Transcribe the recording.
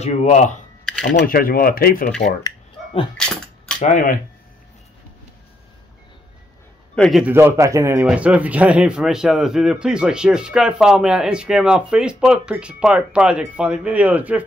You, I'm only charging what I pay for the part. So anyway, gotta get the dogs back in anyway. So if you got any information out of this video, please like, share, subscribe, follow me on Instagram and on Facebook, Picture Part Project, funny videos, drift.